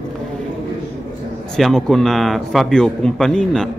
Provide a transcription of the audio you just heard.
Siamo con Fabio Pompanin,